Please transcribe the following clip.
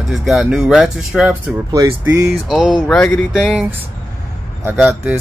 I just got new ratchet straps to replace these old raggedy things. I got this.